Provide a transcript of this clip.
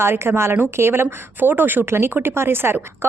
కార్యక్రమాలను కేవలం ఫోటోషూట్లని కొట్టిపారేశారు.